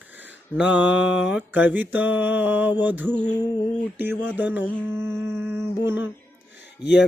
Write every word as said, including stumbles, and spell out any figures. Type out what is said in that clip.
నా కవితావధూటి వదనంబున.